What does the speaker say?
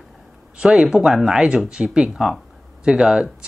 所以不管哪一种疾病哈，这个。